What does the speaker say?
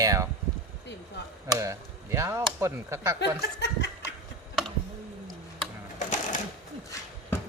ว สิ่งเพาะ เออ เดี๋ยวคนคักๆก่อน